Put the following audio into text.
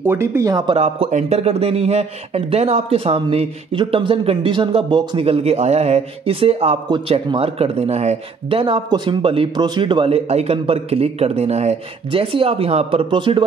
OTP यहाँ पर आपको एंटर कर देनी है एंड then आपके सामने ये जो terms and condition का बॉक्स निकल के आया है इसे आपको चेक मार्क कर देना है। Then आपको सिंपली प्रोसीड वाले आइकन पर क्लिक कर देना है। जैसे ही आप यहाँ पर प्रोसीड।